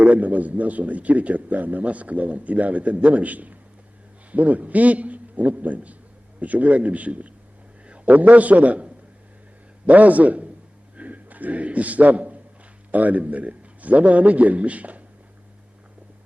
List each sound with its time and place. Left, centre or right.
0.0 s a man's voice: right
10.9 s a sound: right
12.9 s a man's voice: right